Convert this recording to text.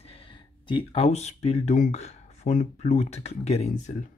Die Ausbildung von Blutgerinnsel.